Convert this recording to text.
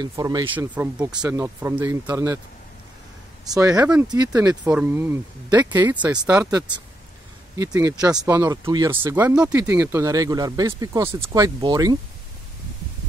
Information from books and not from the internet. So I haven't eaten it for decades. I started eating it just 1 or 2 years ago. I'm not eating it on a regular basis because it's quite boring.